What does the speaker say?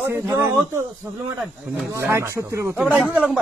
60-70 মতো।